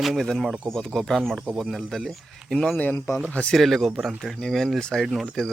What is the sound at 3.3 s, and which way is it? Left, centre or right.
Speech, left.